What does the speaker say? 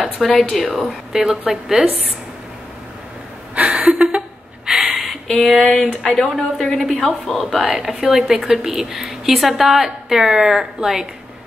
That's what I do. They look like this. And I don't know if they're gonna be helpful, but I feel like they could be. He said that they're like